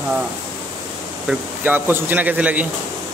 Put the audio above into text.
हाँ। फिर क्या आपको सूचना कैसे लगी?